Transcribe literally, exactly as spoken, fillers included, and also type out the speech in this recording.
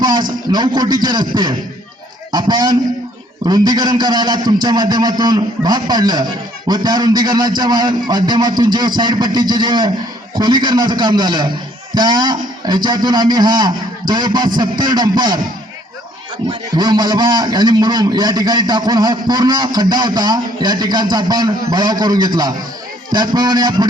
पाच नऊ कोटीचे रस्ते आपण रुंदीकरण करायला तुमच्या माध्यमातून भाग पाडलं व त्या रुंदीकरणाच्या मा- माध्यमातून जे साईड पट्टीचे जे खोलीकरणाचं काम झालं, त्या ह्याच्यातून आम्ही हा जवळपास सत्तर डंपर व मलबा आणि मुरुम या ठिकाणी टाकून हा पूर्ण खड्डा होता, या ठिकाणचा आपण भराव करून घेतला. त्याचप्रमाणे या पुढे.